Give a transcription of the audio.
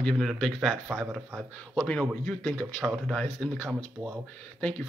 Giving it a big fat 5 out of 5. Let me know what you think of Childhood Eyes in the comments below. Thank you.